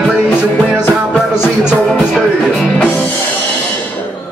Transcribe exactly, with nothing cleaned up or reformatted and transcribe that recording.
Place and where's our privacy? It's all on display.